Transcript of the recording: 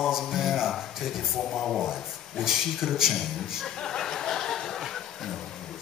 Was a man, I take it for my wife, which she could have changed. You know.